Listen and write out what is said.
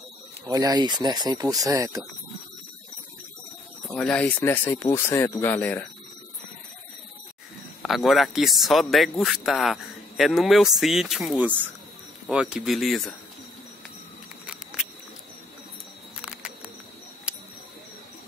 Olha isso, né? 100%. Olha isso, né? 100%, galera. Agora aqui só degustar. É no meu sítio, moço. Olha que beleza.